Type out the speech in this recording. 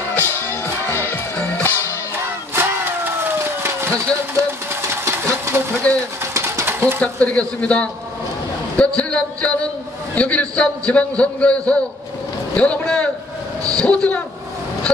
다시 한번 간곡하게 부탁드리겠습니다. 며칠 남지 않은 6.13 지방선거에서 여러분의 소중한